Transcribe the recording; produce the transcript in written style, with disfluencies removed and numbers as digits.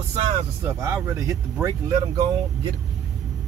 Signs and stuff. I rather hit the brake and let them go on, get.